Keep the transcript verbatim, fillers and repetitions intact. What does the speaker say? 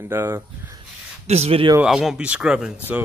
And uh, this video, I won't be scrubbing, so.